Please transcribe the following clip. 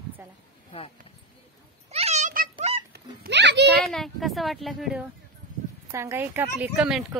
चला, काय नाही, कसं वाटलं व्हिडिओ सांगा एक आपली कमेंट.